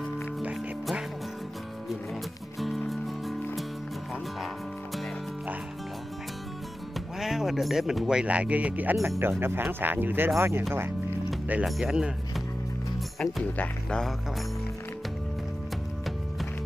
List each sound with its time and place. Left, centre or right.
2.6 s music: centre
7.2 s speech: centre
9.2 s speech: right
11.6 s speech: centre
13.2 s speech: centre